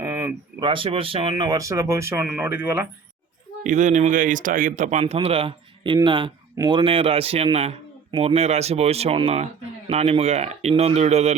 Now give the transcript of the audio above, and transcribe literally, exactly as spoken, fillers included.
ರಾಶಿ ಭವಿಷ್ಯವನ್ನು, ವರ್ಷದ ಭವಿಷ್ಯವನ್ನು ನೋಡಿದ್ವಲ್ಲ, ಇದು ನಿಮಗೆ ಇಷ್ಟ ಆಗಿತ್ತಪ್ಪ ಅಂತಂದ್ರೆ ಇನ್ನು ಮೂರನೇ ರಾಶಿಯನ್ನು, ಮೂರನೇ ರಾಶಿ ಭವಿಷ್ಯವನ್ನು ನಾನು ನಿಮಗೆ ಇನ್ನೊಂದು ವಿಡಿಯೋದಲ್ಲಿ.